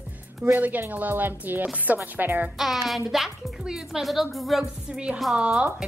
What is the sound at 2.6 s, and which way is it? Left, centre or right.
A woman's voice, centre.